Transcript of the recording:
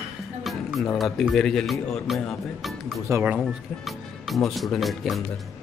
नवरात्रि की तैयारी चल रही और मैं यहाँ पे घुसा पड़ा हूँ उसके मॉस्किटो नेट के अंदर।